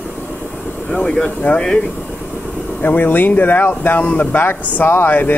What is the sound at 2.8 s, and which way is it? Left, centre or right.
Speech, left.